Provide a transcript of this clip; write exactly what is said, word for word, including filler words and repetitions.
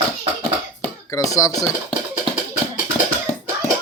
Красавцы.